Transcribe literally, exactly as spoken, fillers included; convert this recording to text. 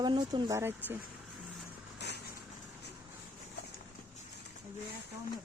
আবার নতুন বাড়াচ্ছে। এই যে একটা অন্য।